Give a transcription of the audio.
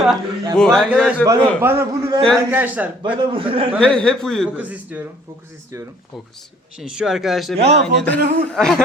Ya bu arkadaş Bana bunu ver. Arkadaşlar Bana bunu ver. Hep uyudu. Fokus istiyorum. Fokus istiyorum. Fokus. Şimdi şu arkadaşla Ya beni aynı fotoğrafı.